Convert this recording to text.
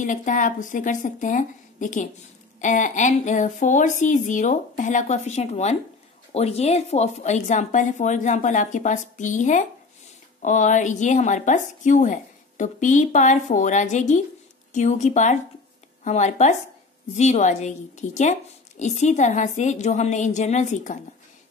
लगता है आप उससे कर सकते हैं। देखिए N 4C0 पहला कोएफिशिएंट 1 और ये एग्जांपल है, फॉर एग्जांपल आपके पास P है और ये हमारे पास Q है, तो P power 4 आ जाएगी, Q की पावर हमारे पास 0 आ जाएगी, ठीक है। इसी तरह से जो हमने इन जनरल सीखा था।